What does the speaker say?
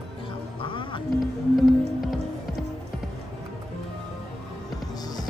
Come on. This is